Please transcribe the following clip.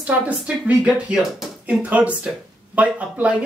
Statistic we get here in third step by applying.